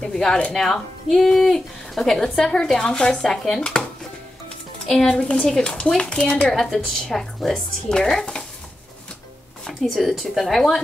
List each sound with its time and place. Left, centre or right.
0.0 s speech: centre
4.8 s speech: centre
6.5 s speech: centre
9.7 s speech: centre